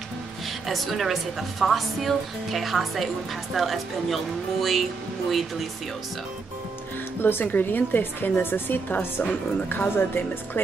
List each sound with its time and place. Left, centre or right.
0.7 s a woman's voice: centre
7.2 s a woman's voice: left